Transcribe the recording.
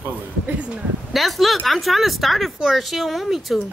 It's not. That's look, I'm trying to start it for her. She don't want me to.